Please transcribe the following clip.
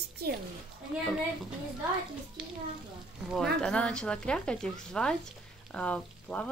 Вот, она начала крякать, их звать, плавала.